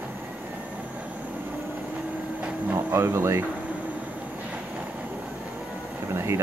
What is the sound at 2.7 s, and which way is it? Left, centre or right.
Speech, right.